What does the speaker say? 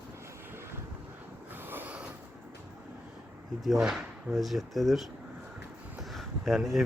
İdeal vəziyyətdədir. Yəni ev.